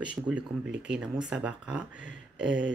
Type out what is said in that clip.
باش نقول لكم بلي كاينه مسابقة.